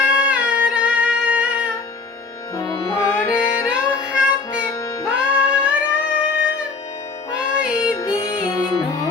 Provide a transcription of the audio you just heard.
কুমোরের হাতে গড়া ওই দিন।